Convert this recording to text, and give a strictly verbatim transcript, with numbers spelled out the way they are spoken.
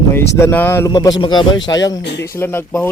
May isda na lumabas mga kabay, sayang hindi sila nagpahuli.